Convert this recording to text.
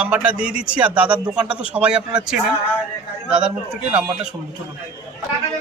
নাম্বারটা দিয়ে দিচ্ছি, আর দাদার দোকানটা তো সবাই আপনারা চেনেন, দাদার মুখ থেকে নাম্বারটা শুনবো, চলুন।